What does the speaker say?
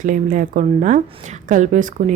ఏం లేకుండా కలిపేసుకుని.